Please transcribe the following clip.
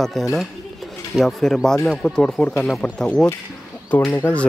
आते हैं ना, या फिर बाद में आपको तोड़ फोड़ करना पड़ता है, वो तोड़ने का।